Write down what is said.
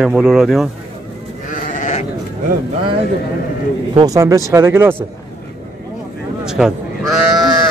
Ham bo'laveradigan. 95 chiqadi kilosi. Chiqadi.